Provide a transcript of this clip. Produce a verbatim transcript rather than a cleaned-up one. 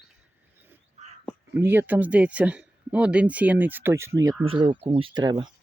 Є там, здається, ну, один сіянець точно є, можливо, комусь треба.